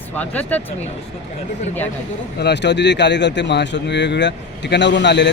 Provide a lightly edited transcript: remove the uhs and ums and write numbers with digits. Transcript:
स्वागतच होईल इंडिया आघाडी. राष्ट्रवादीचे कार्यकर्ते महाराष्ट्रातून वेगवेगळ्या ठिकाणावरून आलेले आहेत.